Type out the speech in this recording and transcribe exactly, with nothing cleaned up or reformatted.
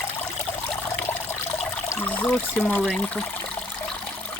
Зовсім маленька.